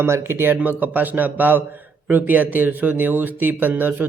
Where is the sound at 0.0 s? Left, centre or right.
Right.